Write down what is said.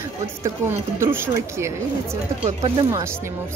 Вот в таком друшлаке, видите, вот такое по-домашнему.